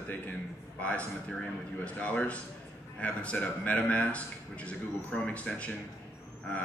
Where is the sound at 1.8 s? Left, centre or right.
Left.